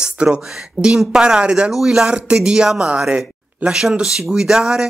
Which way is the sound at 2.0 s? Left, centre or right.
Centre.